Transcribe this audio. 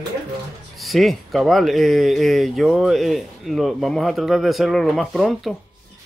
Sí, cabal, vamos a tratar de hacerlo lo más pronto.